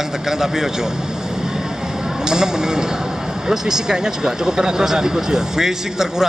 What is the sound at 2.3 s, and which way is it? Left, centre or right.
Speech, centre.